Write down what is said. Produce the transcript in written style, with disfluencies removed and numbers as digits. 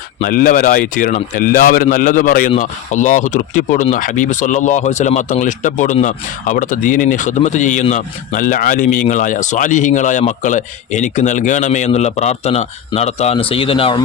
നല്ലവരായി തീരണം. എല്ലാവരും നല്ലത് പറയുന്ന, അള്ളാഹു തൃപ്തിപ്പെടുന്ന, ഹബീബ് സല്ലല്ലാഹു അലൈഹി വസല്ലമ തങ്ങൾ ഇഷ്ടപ്പെടുന്ന, അവിടുത്തെ ദീനിനെ ഖിദ്മത്ത് ചെയ്യുന്ന നല്ല ആലിമീങ്ങളായ സ്വാലിഹീങ്ങളായ മക്കളെ എനിക്ക് നൽകണമേ എന്നുള്ള പ്രാർത്ഥന നടത്താൻ സയ്യിദുനാ.